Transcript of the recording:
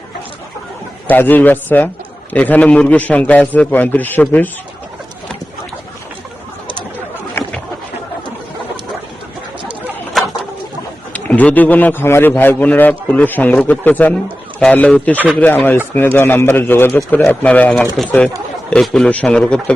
কাজীর বাচ্চা। এখানে মুরগির সংখ্যা আছে 3500 পিস। যদি কোনো খামারি ভাই বোনেরা পুলেট সংগ্রহ করতে চান, তাহলে অতি শীঘ্রই আমার স্ক্রিনে দেওয়া নাম্বারে যোগাযোগ করে আপনারা আমার কাছে এই পুলেট সংগ্রহ করতে।